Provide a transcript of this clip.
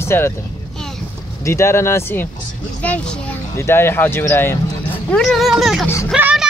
سەرەتە. دیدارە ناسی؟ دیداری حاجی برایم.